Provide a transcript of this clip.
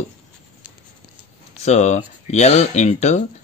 So L into